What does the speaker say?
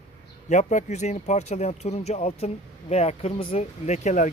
Yaprak yüzeyini parçalayan turuncu, altın veya kırmızı lekeler.